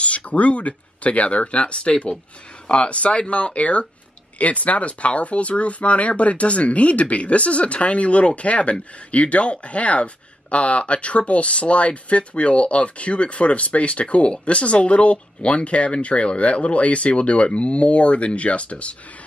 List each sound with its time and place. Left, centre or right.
0.0 s speech: left